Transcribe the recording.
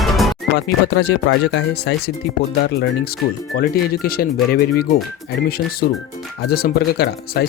बातमीपत्राचे प्रायोजक आहे साई सिद्धी Poddar learning school. Quality education wherever we go. Admission सुरू. आजच संपर्क करा साई.